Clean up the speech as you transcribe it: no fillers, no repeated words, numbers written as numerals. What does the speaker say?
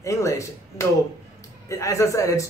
English. No, as I said, it's